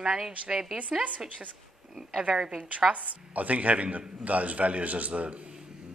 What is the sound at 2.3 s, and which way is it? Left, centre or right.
Speech, right.